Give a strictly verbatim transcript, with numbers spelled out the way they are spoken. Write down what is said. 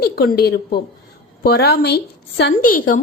எண்ணிக்கொண்டிருப்போம். பொறாமை, சந்தேகம்.